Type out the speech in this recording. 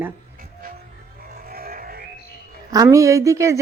না। আমি এইদিকে।